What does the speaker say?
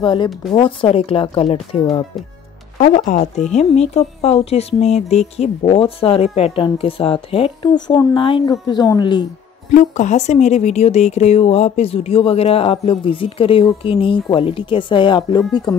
वाले बहुत सारे कलर थे वहाँ पे। अब आते हैं मेकअप पाउचेस में। देखिए बहुत सारे पैटर्न के साथ है, 249 rupees only. आप लोग कहाँ से मेरे वीडियो देख रहे हो, वहाँ पे जूडियो वगैरह आप लोग विजिट करे हो कि नहीं, क्वालिटी कैसा है, आप लोग भी कमेंट।